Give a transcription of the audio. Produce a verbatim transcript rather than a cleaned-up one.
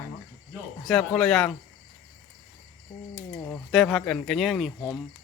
แซ่บคนละอย่าง โอ้แต่ผักอันกระแยงนี่หอม